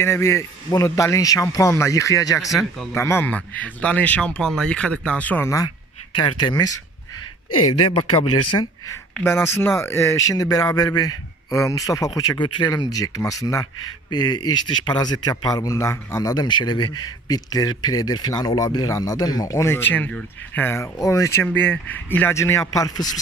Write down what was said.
Yine bir bunu Dalin şampuanla yıkayacaksın. Evet, tamam mı? Dalin şampuanla yıkadıktan sonra tertemiz evde bakabilirsin. Ben aslında şimdi beraber bir Mustafa Koç'a götürelim diyecektim aslında. Bir iç dış parazit yapar bunda. Anladın mı? Şöyle bir bittir, piredir falan olabilir, anladın mı? Onun için bir ilacını yapar, fıs fıs.